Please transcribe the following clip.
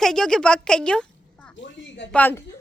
ખાઈ ગયો કે પગ ખાઈ ગયો? પગ.